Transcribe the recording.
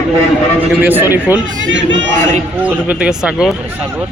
এখান থেকে শরীফুল, শরীফুল থেকে সাগর। সাগর।